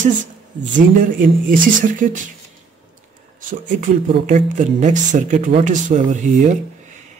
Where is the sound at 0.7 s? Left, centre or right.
Right.